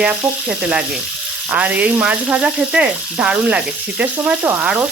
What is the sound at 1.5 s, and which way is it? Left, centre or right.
Speech, right.